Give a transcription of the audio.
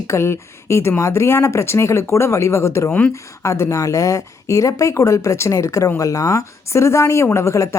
இது மாதிரியான பிரச்சனைகளுக்கு கூட வழிவகுத்துரும். அதனால இரைப்பை குடல் பிரச்சனை இருக்கிறவங்கெல்லாம் சிறுதானிய உணவுகளை.